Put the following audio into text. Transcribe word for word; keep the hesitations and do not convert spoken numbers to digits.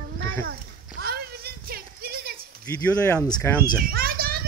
Abi bizi çek, bizi de çek. Videoda yalnız Kaya amca. Haydi.